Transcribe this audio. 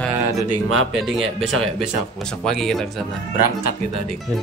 Aduh, Ding, maaf ya, Ding ya. Besok ya, besok pagi kita ke sana. Berangkat kita, Ding.